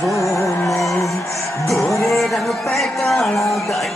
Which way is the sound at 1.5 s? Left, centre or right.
Left.